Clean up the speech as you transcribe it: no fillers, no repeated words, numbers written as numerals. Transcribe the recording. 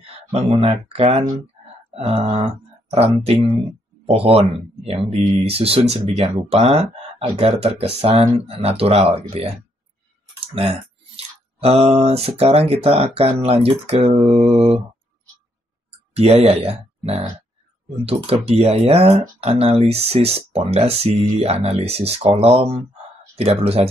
menggunakan ranting pohon yang disusun sedemikian rupa agar terkesan natural gitu ya. Nah, sekarang kita akan lanjut ke biaya ya. Nah, untuk ke biaya, analisis pondasi, analisis kolom, tidak perlu saya